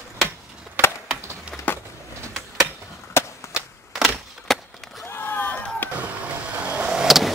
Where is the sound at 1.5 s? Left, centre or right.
Centre.